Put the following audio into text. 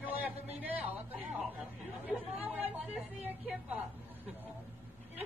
You laugh at me now. What the hell? Your mom wants to see a kippah.